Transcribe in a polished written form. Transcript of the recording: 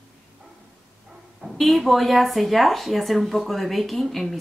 Y voy a sellar y hacer un poco de baking en mis